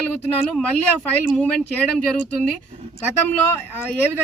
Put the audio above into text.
మళ్ళీ ఆ file movement చేయడం జరుగుతుంది. గతంలో ఏ విధంగా.